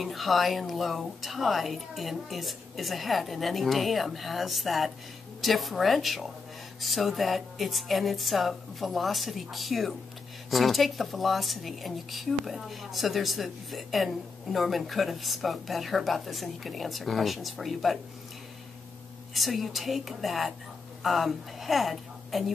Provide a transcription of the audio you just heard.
High and low tide is a head, and any dam has that differential, so that it's a velocity cubed. So you take the velocity and you cube it. So there's and Norman could have spoke better about this and he could answer questions for you. But so you take that head and you